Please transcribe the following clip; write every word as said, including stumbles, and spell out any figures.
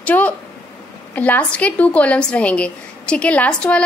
जो लास्ट के two columns रहेंगे, ठीक है, लास्ट वाला।